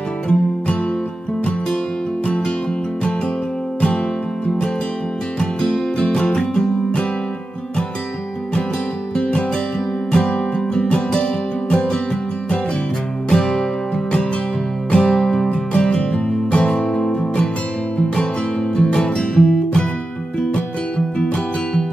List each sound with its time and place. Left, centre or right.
2.2 s music: left
5.4 s music: centre
9.1 s music: left
13.3 s music: centre
14.9 s music: left
15.5 s music: left
18.8 s music: left